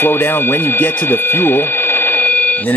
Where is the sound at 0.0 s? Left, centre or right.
Left.